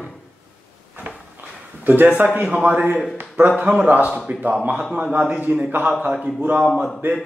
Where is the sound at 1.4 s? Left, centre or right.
Right.